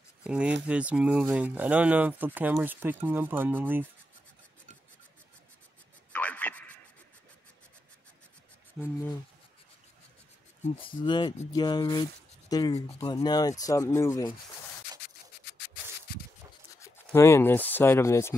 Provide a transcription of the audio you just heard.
The leaf is moving. I don't know if the camera's picking up on the leaf. Oh no. It's that guy right there, but now it stopped moving. Look at this side of its.